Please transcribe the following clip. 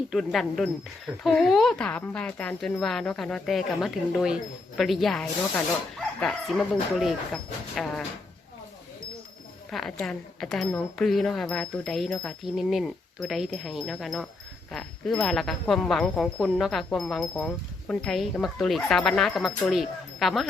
ดุนดันดุนโทรถามพระอาจารย์จนว่าเนาะค่ะเนาะแต่ก็มาถึงโดยปริยายเนาะค่ะเนาะกะสิมาเบิ่งตัวเลขกับ พระอาจารย์อาจารย์หนองปลือเนาะค่ะว่าตัวใดเนาะค่ะที่เน้นๆตัวใดที่ให้เนาะค่ะเนาะก็คือว่าล่ะค่ะความหวังของคนเนาะค่ะความหวังของคนไทยก็มักตัวเลขสาวบ้านนาก็มักตัวเลขก็มา